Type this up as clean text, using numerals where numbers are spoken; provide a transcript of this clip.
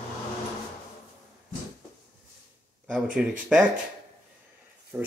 About what you'd expect.